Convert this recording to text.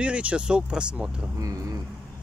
Часов просмотра.